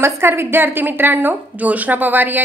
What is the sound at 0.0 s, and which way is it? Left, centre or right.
A woman's voice, right.